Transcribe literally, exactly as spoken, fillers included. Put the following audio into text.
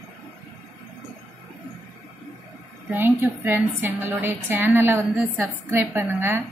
Thank you friends. எங்களுடைய சேனலை வந்து சப்ஸ்கிரைப் பண்ணுங்கள்.